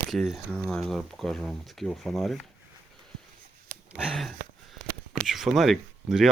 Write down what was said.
Такий, не знаю, зараз покажу вам такий о фонарик. Короче, фонарик.